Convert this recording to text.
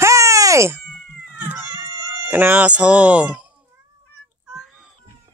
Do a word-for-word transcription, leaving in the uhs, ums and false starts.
Hey! An asshole.